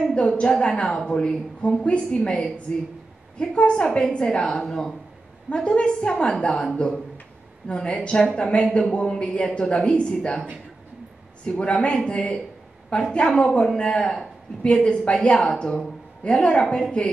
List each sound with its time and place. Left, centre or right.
0.0 s a woman's voice: centre
5.5 s a woman's voice: left